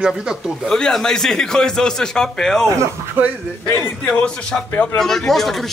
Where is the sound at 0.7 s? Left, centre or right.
Centre.